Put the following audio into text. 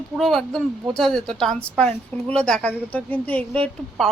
পুরো একদম বোঝা যেত, ট্রান্সপারেন্ট ফুলগুলো দেখা যেত, কিন্তু এগুলো একটু।